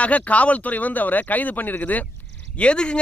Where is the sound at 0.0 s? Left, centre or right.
Left.